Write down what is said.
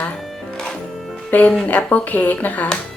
เป็น apple cake นะคะ